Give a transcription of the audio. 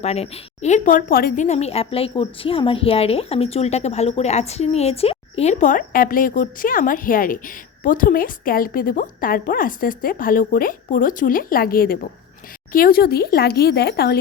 পারেন। এরপর পরের দিন আমি অ্যাপ্লাই করছি আমার হেয়ারে। আমি চুলটাকে ভালো করে আঁচড়ে নিয়েছি। এরপর অ্যাপ্লাই করছি আমার হেয়ারে। প্রথমে স্ক্যাল্পে দেবো, তারপর আস্তে আস্তে ভালো করে পুরো চুলে লাগিয়ে দেবো। কেউ যদি লাগিয়ে দেয় তাহলে